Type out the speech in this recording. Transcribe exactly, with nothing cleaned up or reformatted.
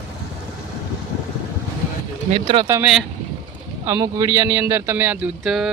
મિત્રો, તમે અમુક વિડીયાની અંદર તમે આ દૂધ.